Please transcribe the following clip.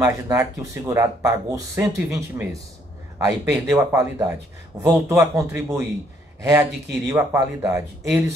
Imaginar que o segurado pagou 120 meses, aí perdeu a qualidade, voltou a contribuir, readquiriu a qualidade. Ele